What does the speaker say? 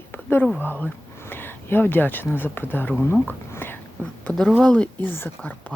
Подарували. Я вдячна за подарунок. Подарували із Закарпаття.